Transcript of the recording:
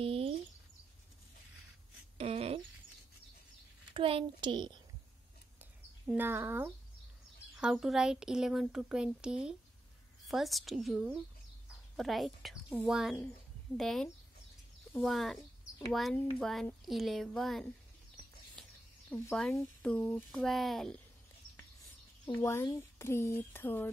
And 20. Now how to write 11 to 20? First you write 1, then 1, 1, 1, 11, 1, 2, 12, 1, 3, 13.